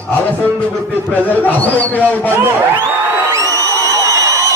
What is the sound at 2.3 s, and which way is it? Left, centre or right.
Speech, right.